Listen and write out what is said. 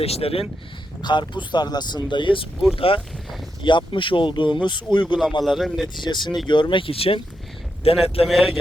Kardeşlerin karpuz tarlasındayız. Burada yapmış olduğumuz uygulamaların neticesini görmek için denetlemeye